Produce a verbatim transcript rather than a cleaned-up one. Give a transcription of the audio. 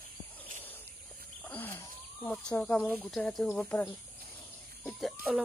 মচ্ছৰ কামোৰ গোটেই ৰাতি শুব পৰা নাই। এতিয়া অলপ।